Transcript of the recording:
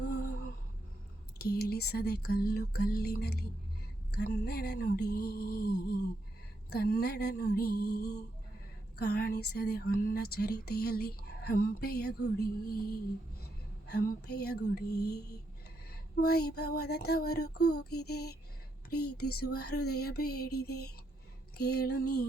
ಕೇಳಿಸದೆ ಕಲ್ಲು ಕಲ್ಲಿನಲಿ ಕನ್ನಡ ನುಡಿ, ಕನ್ನಡ ನುಡಿ. ಕಾಣಿಸದೆ ಹೊನ್ನ ಚರಿತೆಯಲ್ಲಿ ಹಂಪೆಯ ಗುಡಿ, ಹಂಪೆಯ ಗುಡಿ. ವೈಭವದ ತವರು ಕೂಗಿದೆ, ಪ್ರೀತಿಸುವ ಹೃದಯ ಬೇಡಿದೆ, ಕೇಳು ನೀ.